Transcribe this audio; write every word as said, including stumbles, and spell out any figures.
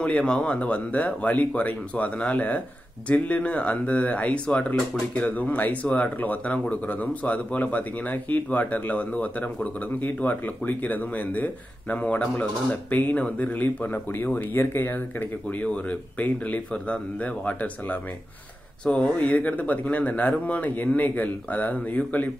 மூலியமாகவும் அந்த வந்த வலி குறையும். ஸோ அதனால் ஜில்லுன்னு அந்த ஐஸ் வாட்டரில் குளிக்கிறதும், ஐஸ் வாட்டரில் ஒத்தடம் கொடுக்கறதும், ஸோ அது போல் பார்த்தீங்கன்னா ஹீட் வாட்டரில் வந்து ஒத்தடம் கொடுக்கறதும், ஹீட் வாட்டரில் குளிக்கிறதும் வந்து நம்ம உடம்புல வந்து அந்த பெயினை வந்து ரிலீவ் பண்ணக்கூடிய ஒரு இயற்கையாக கிடைக்கக்கூடிய ஒரு பெயின் ரிலீஃபர் தான் இந்த வாட்டர்ஸ் எல்லாமே. ஸோ இதுக்கடுத்து பார்த்தீங்கன்னா இந்த நறுமண எண்ணெய்கள், அதாவது இந்த யூக்கலிப்.